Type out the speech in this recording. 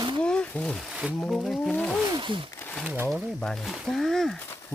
โอ้ย เป็นหมู่เลยพี่น้อง เป็นเหงาเลยบาดนี้ จ้า